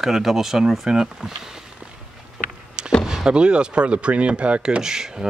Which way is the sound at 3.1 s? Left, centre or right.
Centre.